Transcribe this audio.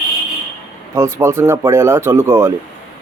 పలస పలసంగా పడేలా చల్లుకోవాలి.